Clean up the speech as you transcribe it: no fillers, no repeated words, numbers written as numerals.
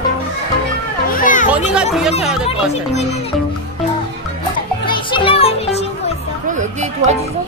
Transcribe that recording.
건이가 뒤에 타야 될 것 같아. 왜 실내화를 신고 있어? 그럼 여기 도와주신.